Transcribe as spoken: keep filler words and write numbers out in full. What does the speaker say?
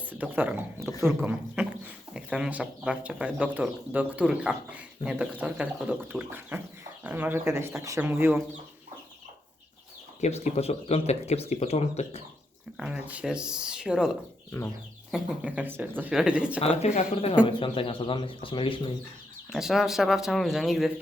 Doktorem, doktorką. Jak ta nasza babcia powie, doktor, doktorka. Nie doktorka, tylko doktorka. Ale może kiedyś tak się mówiło. Kiepski początek, piątek, kiepski początek. Ale dzisiaj jest środa. No. Chciałem coś powiedzieć. Ale kilka kurde mamy w piątek nasadzonych, aż mieliśmy. Znaczy nasza babcia mówi, że nigdy w